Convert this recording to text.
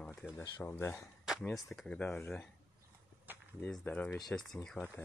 Вот я дошел до места, когда уже здесь здоровья и счастья не хватает.